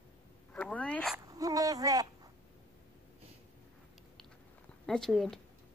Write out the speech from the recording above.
That's weird.